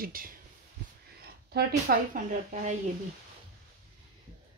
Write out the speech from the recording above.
3500 का है ये भी।